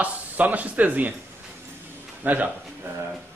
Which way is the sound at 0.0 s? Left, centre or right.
Right.